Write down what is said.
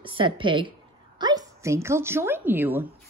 Said Pig. "I think I'll join you."